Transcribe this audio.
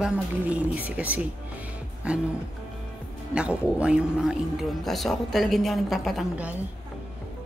Maglilinis eh, kasi ano, nakukuha yung mga ingrown. Kaso ako talaga hindi ako nagpapatanggal.